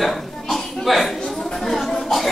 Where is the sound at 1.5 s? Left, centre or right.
Centre.